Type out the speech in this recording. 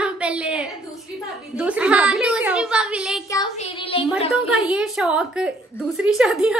पहले दूसरी भाभी लेके आओ, दूसरी भाभी लेके आओ, फिर ही लेके मर्दों का ये शौक दूसरी शादियां।